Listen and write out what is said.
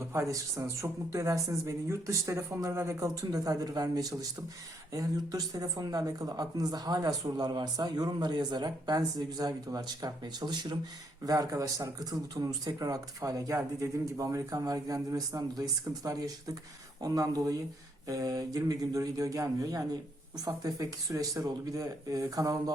Paylaşırsanız çok mutlu edersiniz beni. Yurt dışı telefonlarıyla alakalı tüm detayları vermeye çalıştım. Eğer yurt dışı telefonuyla alakalı aklınızda hala sorular varsa yorumlara yazarak ben size güzel videolar çıkartmaya çalışırım. Ve arkadaşlar, katıl butonumuz tekrar aktif hale geldi. Dediğim gibi Amerikan vergilendirmesinden dolayı sıkıntılar yaşadık. Ondan dolayı 20 gündür video gelmiyor. Yani ufak tefek süreçler oldu. Bir de kanalımda